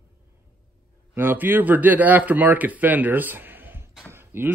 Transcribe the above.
Now, if you ever did aftermarket fenders, you